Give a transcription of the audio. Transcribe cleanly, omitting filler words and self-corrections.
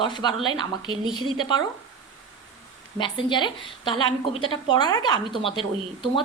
10-12 line আমাকে লিখে দিতে পারো মেসেঞ্জারে, তাহলে আমি কবিতাটা পড়ার আগে আমি তোমাদের।